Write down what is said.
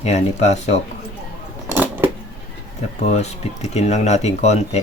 Yan, ipasok. Tapos, pitpitin lang natin konti.